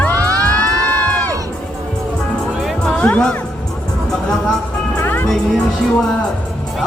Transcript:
สวัสดีครับ กลับมาแล้วครับเพลงนี้มีชื่อว่า